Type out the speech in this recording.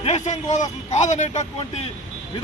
దేశం కోసం కాదనేటటువంటి.